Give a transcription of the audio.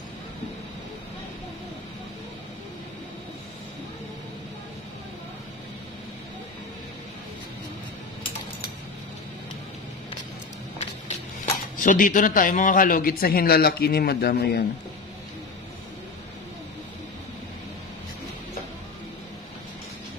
So dito na tayo mga kalugit sa hinlalaki ni Madam. Ayan.